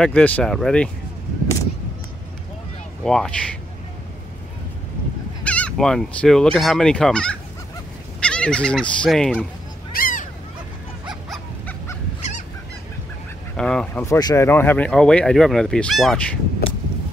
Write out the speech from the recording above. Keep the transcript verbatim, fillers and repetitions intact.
Check this out. Ready? Watch. One, two, look at how many come. This is insane. Uh, unfortunately, I don't have any. Oh, wait, I do have another piece. Watch.